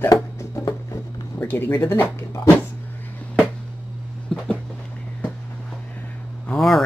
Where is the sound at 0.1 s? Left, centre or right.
Left.